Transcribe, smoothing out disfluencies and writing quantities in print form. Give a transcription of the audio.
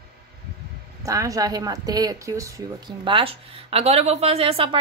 Tá? Já arrematei aqui os fios aqui embaixo. Agora eu vou fazer essa